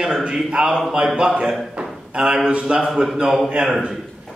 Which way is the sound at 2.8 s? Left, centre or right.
Centre.